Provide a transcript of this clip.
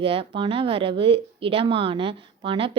பணவரவு இடமான பண.